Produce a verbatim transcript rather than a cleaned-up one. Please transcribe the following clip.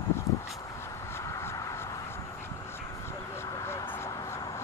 Go get the red stuff.